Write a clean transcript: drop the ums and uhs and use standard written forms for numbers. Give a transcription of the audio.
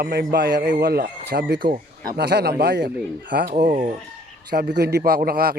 May buyer ay wala. Sabi ko, nasaan ang buyer? Ha? Oo. Sabi ko, hindi pa ako nakakita.